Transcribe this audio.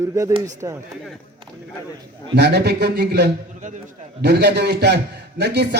Durgadevi star. नाणेफेक कोण जिंकलं? दुर्गादेवी स्टार. नक्कीच.